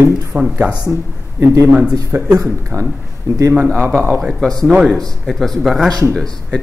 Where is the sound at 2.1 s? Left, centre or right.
Right.